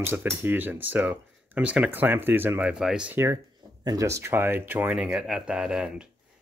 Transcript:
Of adhesion. So I'm just going to clamp these in my vise here and just try joining it at that end.